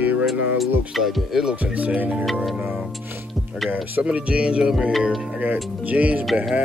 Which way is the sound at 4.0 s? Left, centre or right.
Right.